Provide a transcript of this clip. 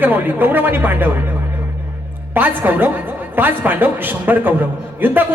माऊली, कौरव आणि पांडव, 5 कौरव, 5 पांडव, 100 कौरव. युद्ध.